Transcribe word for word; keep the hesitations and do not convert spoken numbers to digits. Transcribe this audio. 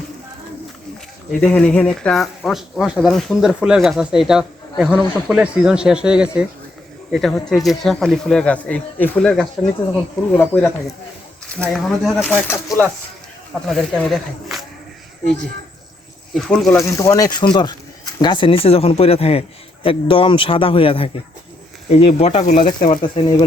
এই দেখেন, এখানে একটা অস- অসাধারণ সুন্দর ফুলের গাছ আছে। এটা এখন অবশ্য ফুলের সিজন শেষ হয়ে গেছে। এটা হচ্ছে যে শেফালি ফুলের গাছ। এই এই ফুলের গাছটার নিচে যখন ফুলগুলা পড়ে থাকে, না এখনো দেখা যায় কয়েকটা ফুল আছে, আপনাদেরকে আমি দেখাই। এই যে এই ফুলগুলা কিন্তু অনেক সুন্দর, গাছের নিচে যখন পড়ে থাকে একদম সাদা হইয়া থাকে। এই যে বটাগুলা দেখতে পারতেছেন, এগুলো।